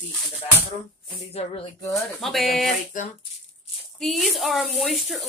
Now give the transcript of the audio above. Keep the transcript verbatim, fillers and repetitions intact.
Feet in the bathroom, and these are really good. My bad. Break them. These are moisture.